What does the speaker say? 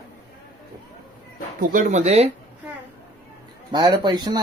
फुकट मध्ये? हा. माझ्याकडे पैसे नाही.